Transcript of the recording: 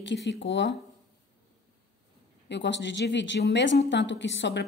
Que ficou, ó. Eu gosto de dividir o mesmo tanto que sobra.